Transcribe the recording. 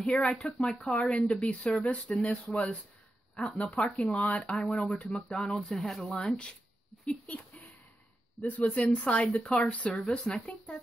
Here I took my car in to be serviced, and this was out in the parking lot. I went over to McDonald's and had a lunch. This was inside the car service, and I think that's